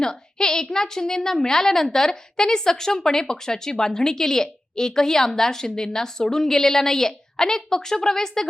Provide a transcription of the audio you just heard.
हे एकनाथ शिंदेंना मिळाल्यानंतर त्यांनी सक्षमपणे पक्षाची बांधणी केली आहे. एकही आमदार शिंदेंना सोडून गेलेला नाहीये. अनेक पक्षप्रवेश तर.